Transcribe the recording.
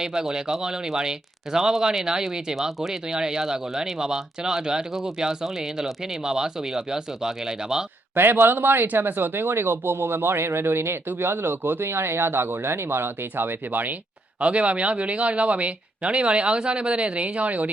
ရေးဘက်ကိုလည်းကောင်းကောင်းလုပ်နေပါတယ်။ကစားသမားဘက်ကနေနားယူပြီးချိန်မှာဂိုးတွေသွင်းရတဲ့အရသာကိုလွမ်းနေမှာပါ။ကျွန်တော်အတွက်တခုခုပျောက်ဆုံးလေရင်တလို့ဖြစ်နေမှာပါဆိုပြီးတော့ပြောဆိုသွားခဲ့လိုက်တာပါ။ဘယ်ဘောလုံးသမားတွေထက်မဆိုသွင်းဂိုးတွေကိုပိုမိုမမောတဲ့ရန်ဒိုလီနဲ့သူပြောသလိုဂိုးသွင်းရတဲ့အရသာကိုလွမ်းနေမှာတော့အသေအချာပဲဖြစ်ပါတယ်။ဟုတ်ကဲ့ပါဗျာ၊ဗီဒီယိုလေးကဒီလောက်ပါပဲ။နောက်နေ့မှာလည်းအားကစားနဲ့ပတ်သက်တဲ့သတင်းချောင်းတွေကို